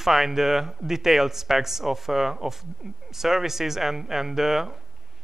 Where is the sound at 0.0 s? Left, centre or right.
Centre.